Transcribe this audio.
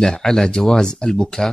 على جواز البكاء.